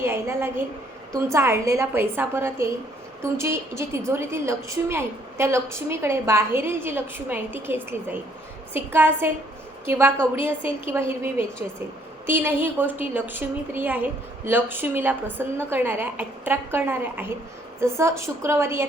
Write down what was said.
यायला लागेल, तुमचा अडलेला पैसा परत येईल. तुमची जी तिजोरीतील लक्ष्मी आहे त्या लक्ष्मीकडे बाहेरील जी लक्ष्मी आहे ती खेचली जाईल. सिक्का असेल किंवा कवडी असेल किंवा हिरवी वेलची असेल, तीनही गोष्टी लक्ष्मीप्रिय आहेत, लक्ष्मीला प्रसन्न करणाऱ्या, अट्रॅक्ट करणाऱ्या आहेत. जसं शुक्रवारी या